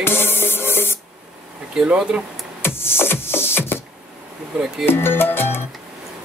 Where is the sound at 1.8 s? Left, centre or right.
Centre.